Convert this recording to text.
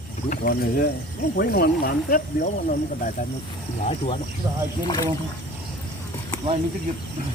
ดูก่อนเลยเนี่ยโอ้ยนอนหวานแป๊บเดียวมันก็ได้แต่มัน หลายตัว ได้กินก็ ว่านี่จะหยุด